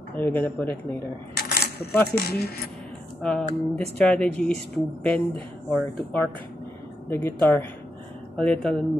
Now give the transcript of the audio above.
And we're gonna put it later. So possibly, the strategy is to bend or to arc the guitar a little.